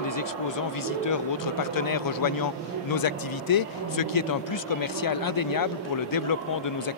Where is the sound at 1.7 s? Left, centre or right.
Left.